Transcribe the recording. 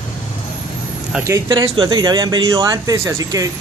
Aquí hay tres estudiantes que ya habían venido antes, así que